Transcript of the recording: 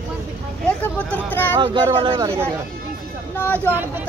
इक पुत्तर 3 हाँ, घर वाले बारे। नौजवान पुत्तर।